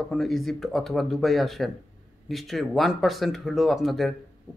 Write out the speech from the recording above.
কখনো ইজিপ্ট অথবা দুবাই আসেন, নিশ্চয়ই 1% হলেও আপনাদের।